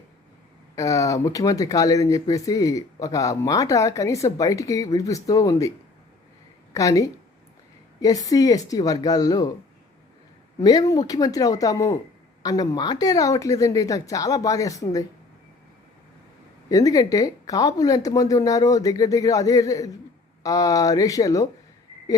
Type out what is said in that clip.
ముఖ్యమంత్రి కాలేదని చెప్పేసి ఒక మాట కనీసం బయటికి వినిపిస్తూ ఉంది. కానీ ఎస్సీ ఎస్టీ వర్గాల్లో మేము ముఖ్యమంత్రి అవుతాము అన్న మాటే రావట్లేదండి. నాకు చాలా బాధేస్తుంది. ఎందుకంటే కాపులు ఎంతమంది ఉన్నారో దగ్గర దగ్గర అదే రేషియోలో.